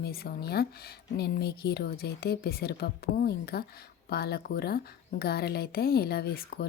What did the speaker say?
మీ సోనియా. నేను మీకు ఈరోజైతే పెసరపప్పు ఇంకా పాలకూర గారెలు అయితే ఎలా వేసుకోవాలి.